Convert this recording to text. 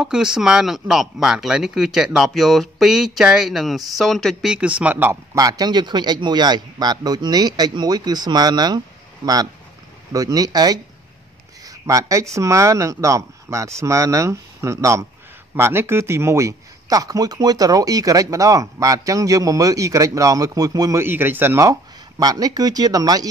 គឺស្មើនឹង10បាទកន្លែងនេះគឺចែក10យក2ចែកនឹង0.2គឺស្មើ10បាទអញ្ចឹងយើងឃើញ x1 ហើយបាទដូចនេះ x1 គឺស្មើនឹងបាទដូចនេះ x បាទ x ស្មើនឹង10បាទស្មើនឹង10បាទនេះគឺទី1តោះក្មួយក្មួយទៅរក y ម្ដងបាទអញ្ចឹងយើងមកមើល y ម្ដងមើលក្មួយក្មួយមើល y សិនមកបាទនេះគឺជាតម្លៃ។